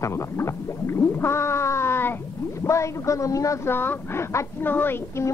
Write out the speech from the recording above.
たのだった。はーい。スパイルカの皆さん、あっちの方へ行ってみ。